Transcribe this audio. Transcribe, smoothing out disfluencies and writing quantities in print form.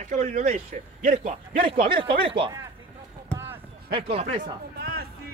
Eccolo lì, non esce. Vieni qua, vieni qua, vieni qua, vieni qua. Eccola presa.